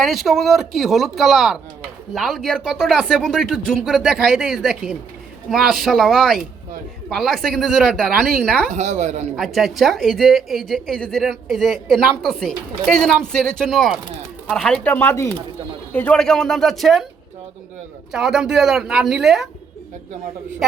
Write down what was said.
Danish কবুতর কি হলুদ কালার, লাল গিয়ার কতটা আছে বন্ধু একটু জুম করে দেখাই দেই, দেখেন মাশাআল্লাহ ভাই, ভালো লাগছে কিন্তু জোড়াটা, রানিং না? হ্যাঁ ভাই, রানিং। আচ্ছা আচ্ছা, এই যে এই যে এই যে যেটা এই যে এ নামতেছে, এই যে নামছে, এটা হচ্ছে নর, আর হাড়িটা মাদি। এই জোড়া কেমন দাম যাচ্ছেন? চাওয়া দাম 2000। চাওয়া দাম 2000, আর নিলে একদম 1800।